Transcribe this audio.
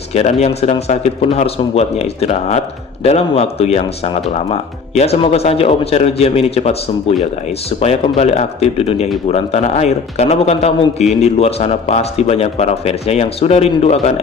Keadaan yang sedang sakit pun harus membuatnya istirahat dalam waktu yang sangat lama. Ya, semoga saja Om Chairil Djiam ini cepat sembuh ya guys, supaya kembali aktif di dunia hiburan tanah air. Karena bukan tak mungkin di luar sana pasti banyak para fansnya yang sudah rindu akan